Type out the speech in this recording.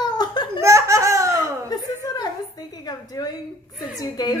No! This is what I was thinking of doing since you gave